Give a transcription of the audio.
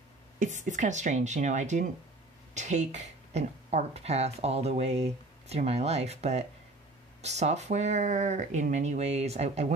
It's kind of strange, you know, I didn't take an art path all the way through my life, but software in many ways, I